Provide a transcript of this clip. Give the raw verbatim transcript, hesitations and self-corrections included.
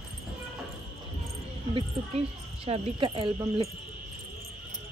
बिट्टू की शादी का एल्बम ले।